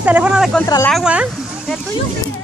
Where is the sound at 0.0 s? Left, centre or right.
Right.